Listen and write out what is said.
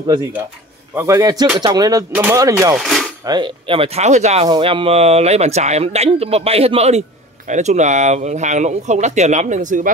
Là gì cả. Và quay cái trước ở trong đấy nó mỡ là nhiều. Đấy, em phải tháo hết ra hoặc em lấy bàn chải em đánh cho bay hết mỡ đi. Đấy, nói chung là hàng nó cũng không đắt tiền lắm nên thật sự bác.